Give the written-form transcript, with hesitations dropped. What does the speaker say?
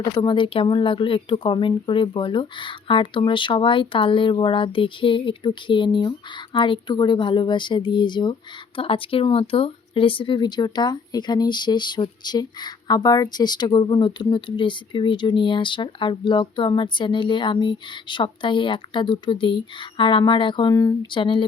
তোমাদের কেমন লাগলো একটু কমেন্ট করে বলো। আর তোমরা সবাই তালের বড়া দেখে একটু খেয়ে নিও আর একটু করে ভালোবাসা দিয়ে যেও। তো আজকের মতো রেসিপি ভিডিওটা এখানেই শেষ হচ্ছে। আবার চেষ্টা করব নতুন নতুন রেসিপি ভিডিও নিয়ে আসার। আর ব্লগ তো আমার চ্যানেলে আমি সপ্তাহে একটা দুটো দেই। আর আমার এখন চ্যানেলে।